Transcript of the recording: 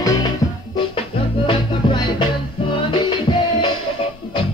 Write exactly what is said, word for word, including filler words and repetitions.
Just like a bright and sunny day.